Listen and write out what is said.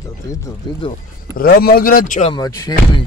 დედო, დედო, რა მაგრად ჭამა ჩემი.